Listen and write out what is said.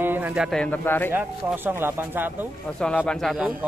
Nanti ada yang tertarik. Ya, 081 081.